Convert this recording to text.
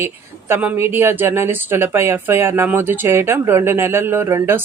తమ media జర్నలిస్టులపై FIR నమోదు చేయడం 2 నెలల్లో రెండో.